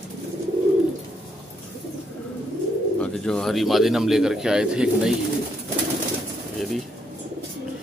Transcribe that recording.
बाकी जो हरी मादिन हम लेकर के आए थे एक नई, ये भी।